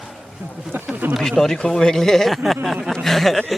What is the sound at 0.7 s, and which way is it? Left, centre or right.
Speech, right.